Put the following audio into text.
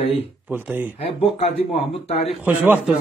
پولتئی۔ ہیہ بو قدیمو ہموت تاریخ۔ خوش وختو۔